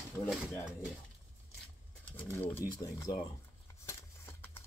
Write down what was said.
What else we got in here? I don't know what these things are.